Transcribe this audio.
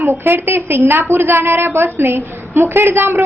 मुखेड ते सिंगणापूर जाणाऱ्या बसने मुखेड जाम.